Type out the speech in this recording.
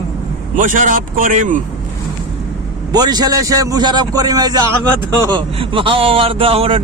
মোশাররফ করিম বরিশালে এসে মোশাররফ করিম এই যে আগত, মা বাবার তো আমরা।